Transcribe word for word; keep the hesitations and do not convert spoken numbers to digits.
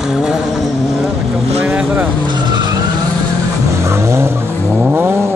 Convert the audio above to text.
Ja, daar komt er een achteraan.